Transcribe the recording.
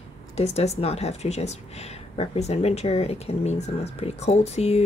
This does not have to just represent winter. It can mean someone's pretty cold to you.